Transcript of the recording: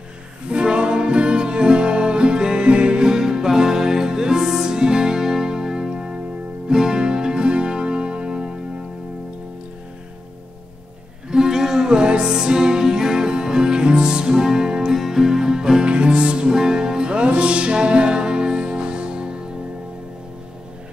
From your day by the sea. Do I see you, buckets full of shells?